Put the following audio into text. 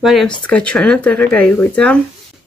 მარიამსაც გაჩვენებთ, ეხლა გაიღვიძა.